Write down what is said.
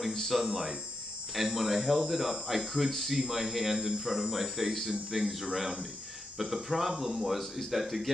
Sunlight. And when I held it up, I could see my hand in front of my face and things around me. But the problem was is that to get